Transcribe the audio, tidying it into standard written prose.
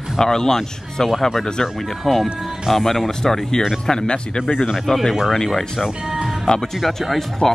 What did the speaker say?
Our lunch, so we'll have our dessert when we get home. I don't want to start it here, and it's kind of messy. They're bigger than I thought they were anyway, so. But you got your iced coffee.